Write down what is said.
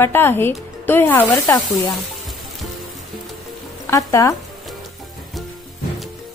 आहे तो ह्यावर टाकूया. आता.